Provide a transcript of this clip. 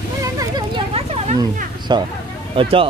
Ừ, sợ. Ở chợ.